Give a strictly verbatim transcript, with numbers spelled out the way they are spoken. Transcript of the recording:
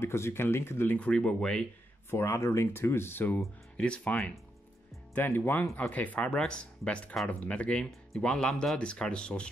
Because you can link the Linkuriboh away for other Link twos, so it is fine. Then the one Alcaifibrax, best card of the metagame. The one Lambda, this card is so